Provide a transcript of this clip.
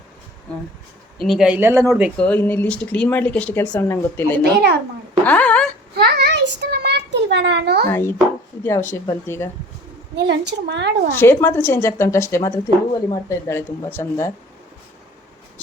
ಹಾಂ, ಇನ್ನೀಗ ಇಲ್ಲೆಲ್ಲ ನೋಡಬೇಕು. ಇನ್ನು ಇಲ್ಲಿ ಇಷ್ಟು ಕ್ಲೀನ್ ಮಾಡ್ಲಿಕ್ಕೆ ಎಷ್ಟು ಕೆಲಸ ಉಂಟು ನಂಗೆ ಗೊತ್ತಿಲ್ಲ ಇನ್ನು. ಬೇರೆಯವ್ರು ಮಾಡು. ಆ. ಹಾ, ಇಷ್ಟೆಲ್ಲ ಮಾಡ್ತಿಲ್ವಾ ನಾನು? ಹಾಂ, ಇದು ಯಾವ ಶೇಪ್ ಬಂತು ಈಗ? ನೀನು ಒಂಚೂರು ಮಾಡುವ. ಶೇಪ್ ಮಾತ್ರ ಚೇಂಜ್ ಆಗ್ತಾ ಉಂಟು ಅಷ್ಟೇ. ಮಾತ್ರ ತೆಳುವಲ್ಲಿ ಮಾಡ್ತಾ ಇದ್ದಾಳೆ, ತುಂಬ ಚಂದ.